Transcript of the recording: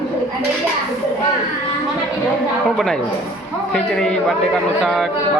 શું બનાવ્યું? ખીચડી, બટેકાનું શાક.